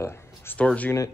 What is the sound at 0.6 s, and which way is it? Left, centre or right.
Speech, centre.